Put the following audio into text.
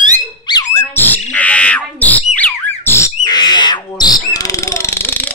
2.000, 10 con 12.000. Nhà mua.